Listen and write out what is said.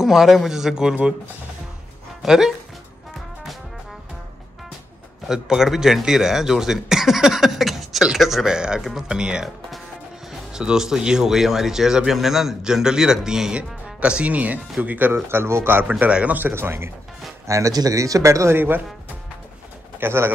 घुमा रहा है मुझे से गोल गोल। अरे पकड़ भी जेंटली रहा है, जोर से नहीं। चल कैसे रहा है यार, कितना फनी है यार। सो दोस्तों ये हो गई हमारी चेयर्स। अभी हमने ना जनरली रख दी हैं, ये कसी नहीं है क्योंकि कल वो कारपेंटर आएगा ना, उससे कसवाएंगे। एंड अच्छी लग रही है। इसे बैठ तो एक बार, कैसा लग रहा है?